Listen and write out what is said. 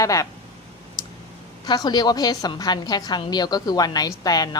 แบบ ถ้าเขาเรียกว่าเพศสัมพันธ์แค่ครั้งเดียวก็คือ one night stand.